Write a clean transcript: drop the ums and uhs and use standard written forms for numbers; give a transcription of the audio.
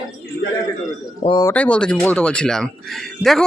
ও, ওটাই বলতে বলছিলাম। দেখো।